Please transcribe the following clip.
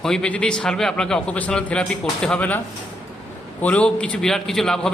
হোমিওপ্যাথিতেই সারবে, আপনাকে occupational therapy করতে হবে না, করেও কিছু বিরাট কিছু লাভ হবে।